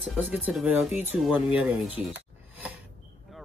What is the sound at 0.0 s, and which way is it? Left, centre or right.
Speech, centre.